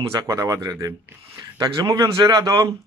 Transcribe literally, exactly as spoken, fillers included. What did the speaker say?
Mu zakładała dredy. Także mówiąc, że Rado.